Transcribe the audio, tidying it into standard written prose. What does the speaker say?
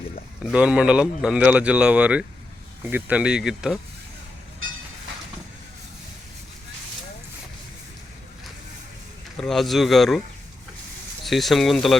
డోన్ మండలం, నంద్యాల జిల్లా వారి గిత్తండి ఈ గిత్త. రాజు గారు, సీసంగుంతల.